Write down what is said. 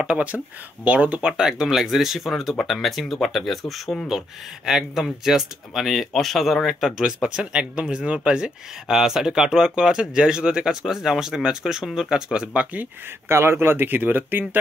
পাচ্ছেন, বড় দোপাট্টা, একদম লাক্সারি শিফনের দোপাট্টা, ম্যাচিং দোপাট্টা বিয়াস, খুব সুন্দর, একদম জাস্ট মানে অসাধারণ একটা ড্রেস পাচ্ছেন একদম রিজনেবল প্রাইসে। সাইডে কাটওয়ার্ক করা আছে, জারি সুতাতে কাজ করা আছে, জামার সাথে ম্যাচ করে সুন্দর কাজ করা আছে। বাকি কালারগুলো দেখিয়ে দেবো, এটা তিনটা।